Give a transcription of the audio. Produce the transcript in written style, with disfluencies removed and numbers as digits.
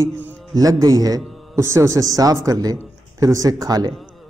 लग गई है उससे उसे साफ कर ले, फिर उसे खा ले।